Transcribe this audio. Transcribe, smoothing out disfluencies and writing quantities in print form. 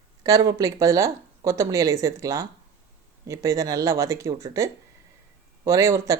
கருவேப்பிலைக்கு பதிலாக கொத்தமல்லி இலையை சேர்த்துக்கலாம். இப்போ இதை நல்லா வதக்கி விட்டுட்டு ஒரே ஒரு.